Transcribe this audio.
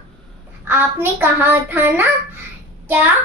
आपने कहा था ना क्या?